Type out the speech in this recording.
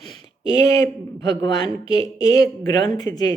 એ ભગવાન કે એ ગ્રંથ જે.